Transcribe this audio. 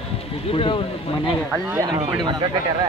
ಮನ್ಯಾಗ.